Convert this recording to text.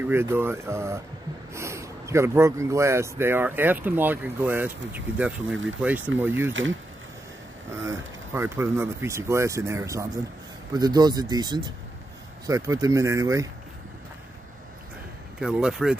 Rear door, it's got a broken glass. They are aftermarket glass, but you could definitely replace them or use them. Probably put another piece of glass in there or something. But the doors are decent, so I put them in anyway. Got a left rear.